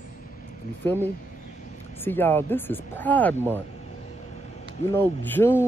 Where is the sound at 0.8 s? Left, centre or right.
Centre.